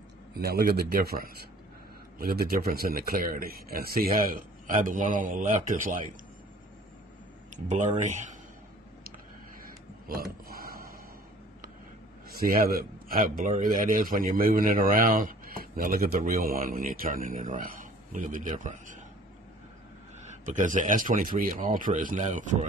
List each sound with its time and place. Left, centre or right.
0.4 s a man's voice: right
7.5 s a man's voice: right
10.0 s a sound: right
12.3 s a man's voice: right
20.2 s a man's voice: right